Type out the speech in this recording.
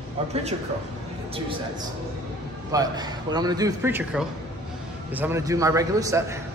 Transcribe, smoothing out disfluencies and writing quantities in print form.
Our preacher curl in 2 sets. But what I'm gonna do with preacher curl is I'm gonna do my regular set.